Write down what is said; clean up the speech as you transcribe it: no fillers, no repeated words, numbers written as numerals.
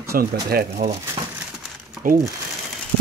Something's about to happen. Hold on. Oh.